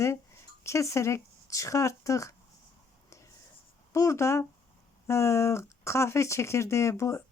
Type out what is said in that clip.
Keserek çıkarttık. Burada kahve çekirdeği bu.